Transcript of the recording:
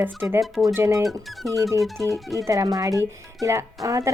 ಇದೆ. ಪೂಜೆನ ಈ ರೀತಿ ಈ ಥರ ಮಾಡಿ, ಇಲ್ಲ ಆ ಥರ.